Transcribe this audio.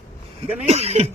Ganun.